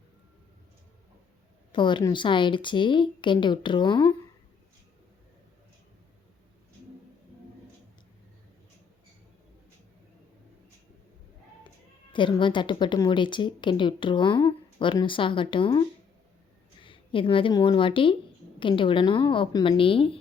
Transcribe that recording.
இப்போ ஒரு நிமிஷம் ஆயிடுச்சு, கிண்டி விட்டுருவோம். திரும்ப தட்டுப்பட்டு மூடி வச்சு கிண்டி விட்டுருவோம். ஒரு நிமிஷம் ஆகட்டும். இது மாதிரி 3 வாட்டி கிண்டி விடணும் ஓப்பன் பண்ணி.